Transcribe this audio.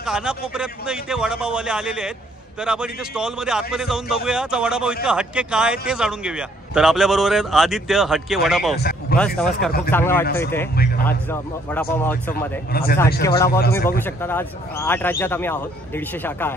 कानाकोपऱ्यातनं इथे वडापाववाले आलेले आहेत. तर आपण इथे स्टॉलमध्ये आतमध्ये जाऊन बघूया, वडापाव इतका हटके काय आहे ते जाणून घेऊया. तर आपल्या बरोबर आहेत आदित्य, हटके वडापाव. बस नमस्कार, खूप चांगलं वाटतं इथे आज वडापाव महोत्सवमध्ये. आमचा हटके वडापाव तुम्ही बघू शकता. आज 8 राज्यात आम्ही आहोत, 150 शाखा.